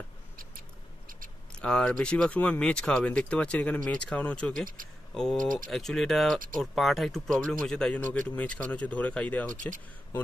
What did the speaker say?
আর বেশিরভাগ সময় মেজ খাওয়াবেন। দেখতে পাচ্ছেন এখানে মেজ খাওয়ানো হচ্ছে ওকে। ও অ্যাকচুয়ালি এটা ওর পাটা একটু প্রবলেম হয়েছে, তাই জন্য ওকে একটু মেজ খাওয়ানো হচ্ছে, ধরে খাইয়ে দেওয়া হচ্ছে। ও।